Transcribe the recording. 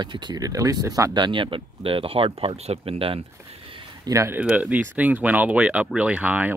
Electrocuted. At least it's not done yet, but the hard parts have been done. You know, these things went all the way up really high.